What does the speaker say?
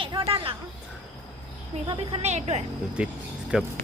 ท่อด้านหลัง มีพระพิฆเนศด้วย อยู่ติดกับ